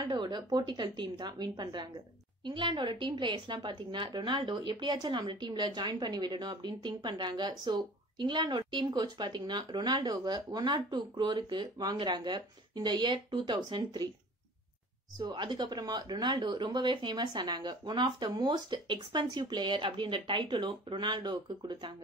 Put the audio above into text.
ரொனால்டோவோட Portugal team தான் win பண்றாங்க. இங்கிலாண்டோட team பிளேயர்ஸ்லாம் பாத்தீங்கன்னா ரொனால்டோ எப்படியாச்சும் நம்ம டீம்ல ஜாயின் பண்ணி விடணும் அப்படின்னு திங்க் பண்றாங்க. ஸோ இங்கிலாண்டோட டீம் கோச் பாத்தீங்கன்னா ரொனால்டோவை 102 க்ரோருக்கு வாங்குறாங்க இந்த இயர் 2003. ஸோ அதுக்கப்புறமா ரொனால்டோ ரொம்பவே ஃபேமஸ் ஆனாங்க. One of the most expensive player அப்படின்ற டைட்டிலும் ரொனால்டோவுக்கு கொடுத்தாங்க.